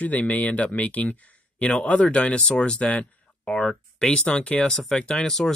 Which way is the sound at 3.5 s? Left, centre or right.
Centre.